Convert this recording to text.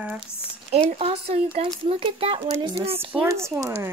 And also, you guys, look at that one. Isn't that sports one?